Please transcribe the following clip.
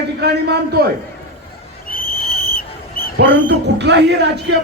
ठिकाणी मानतोय, परंतु कुठलाही राजकीय.